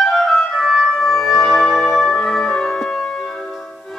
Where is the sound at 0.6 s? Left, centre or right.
Centre.